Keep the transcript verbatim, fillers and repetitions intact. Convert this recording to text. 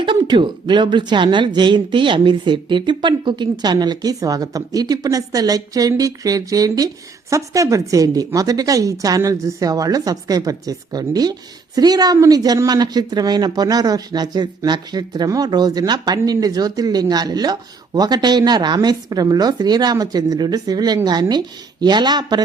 Welcome to global channel Jayanthi Ameer Shetty tip and cooking ఛానల్కి స్వాగతం. ఈ tip నచ్చితే లైక్ చేయండి, షేర్ చేయండి, సబ్స్క్రైబర్ చేయండి. మొదటగా ఈ ఛానల్ చూసేవాళ్ళు సబ్స్క్రైబర్ చేసుకోండి. శ్రీరాముని జన్మ నక్షత్రమైన పునర్వసు నక్షత్రము రోజున పన్నెండు జ్యోతిర్లింగాలలో ఒకటైన రామేశ్వరంలో శ్రీరామచంద్రుడు శివలింగాన్ని ఎలా